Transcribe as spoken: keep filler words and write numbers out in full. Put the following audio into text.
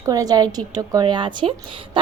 করে যারা টিকটক করে আছে।